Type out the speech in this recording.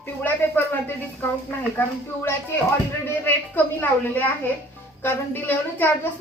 पिवळ्या पेपरवरती डिस्काउंट नाही, कारण पिवळ्याचे ऑलरेडी रेट कमी लावलेले आहेत, कारण डिलिव्हरी चार्जेस.